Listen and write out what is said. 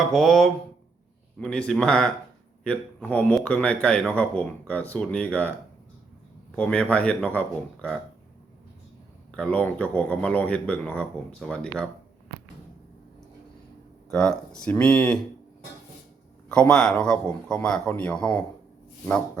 ครับผม มื้อนี้สิมาเฮ็ดห่อหมกเครื่องในไก่เนาะครับผมก็สูตรนี้ก็ พ่อแม่พาเฮ็ดเนาะครับผมก็ ลองเจ้าของก็มาลองเฮ็ดเบิ่งเนาะครับผมสวัสดีครับ ก็สิมี ข้าวม่าเนาะครับผมข้าวม่าข้าวเหนียวเฮา นับ